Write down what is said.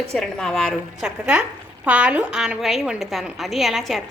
వచ్చారండి మా వారు. చక్కగా పాలు ఆనపకాయ వండుతాను. అది ఎలా చేస్తాను.